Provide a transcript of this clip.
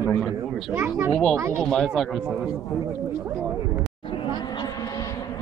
Obermaisack ist.